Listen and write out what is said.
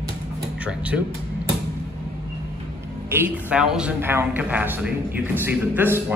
Track 2. 8,000 pound capacity. You can see that this one.